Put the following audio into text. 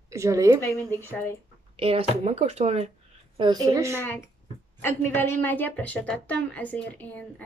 Zselé. Még mindig zselé. Én ezt fogom megkóstolni. Először is. Én meg, hát mivel én már gyepreset ettem, ezért én.